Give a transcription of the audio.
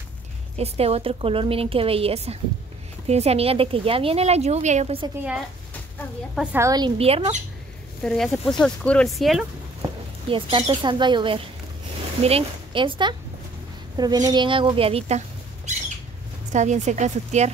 Este otro color, miren qué belleza. Fíjense, amigas, de que ya viene la lluvia. Yo pensé que ya había pasado el invierno, pero ya se puso oscuro el cielo y está empezando a llover. Miren esta, pero viene bien agobiadita. Está bien seca su tierra.